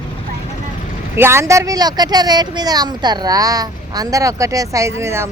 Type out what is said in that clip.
ఇక అందరు వీళ్ళు ఒక్కటే రేటు మీద అమ్ముతారా? అందరు ఒక్కటే సైజు మీద.